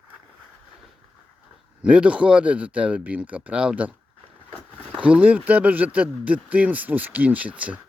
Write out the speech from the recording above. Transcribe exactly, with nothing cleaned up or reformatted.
Не доходить до тебе, Бімка, правда? Коли в тебе вже те дитинство скінчиться?